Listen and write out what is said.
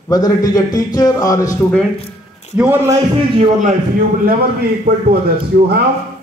Whether it is a teacher or a student, your life is your life. You will never be equal to others. You have